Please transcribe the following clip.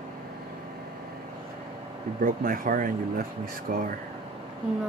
You broke my heart and you left me scar. No.